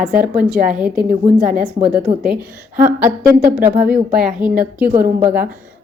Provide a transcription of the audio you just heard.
आजारपण जे आहे ते निघून जाण्यास मदत होते. हा अत्यंत प्रभावी उपाय आहे, नक्की करून बघा.